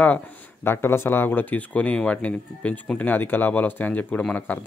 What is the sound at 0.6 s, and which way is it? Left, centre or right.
Speech, left.